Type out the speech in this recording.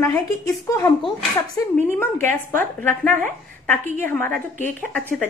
है कि इसको हमको सबसे मिनिमम गैस पर रखना है ताकि ये हमारा जो केक है अच्छे तरीके।